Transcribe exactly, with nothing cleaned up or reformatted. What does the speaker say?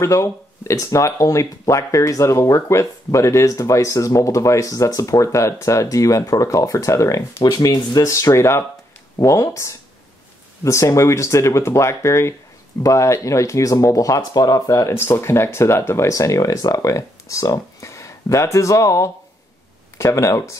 Though, it's not only BlackBerries that it'll work with, but it is devices, mobile devices that support that uh, D U N protocol for tethering, which means this straight up won't, the same way we just did it with the BlackBerry, but you know, you can use a mobile hotspot off that and still connect to that device anyways that way. So that is all. Kevin out.